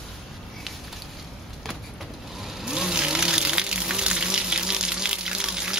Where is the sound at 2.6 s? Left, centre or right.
Centre.